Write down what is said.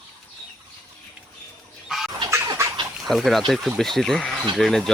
কালকে রাতে একটু বৃষ্টিতে ড্রেনের জল।